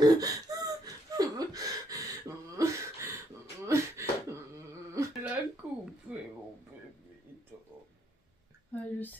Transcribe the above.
Elle a coupé mon bébé. Ah, je sais.